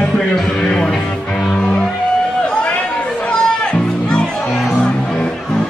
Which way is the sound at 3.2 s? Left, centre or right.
Left.